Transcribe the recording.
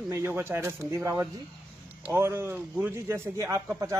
मैं योगाचार्य संदीप रावत जी। और गुरुजी, जैसे कि आपका 50